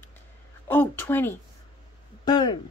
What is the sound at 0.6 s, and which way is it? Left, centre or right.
A woman's voice, centre.